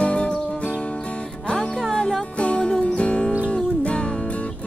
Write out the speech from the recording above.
Akala ko nung una.